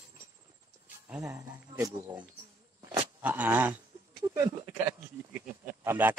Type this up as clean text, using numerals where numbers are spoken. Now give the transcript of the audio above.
Alah, ada burung. Bukan kali. Belakang.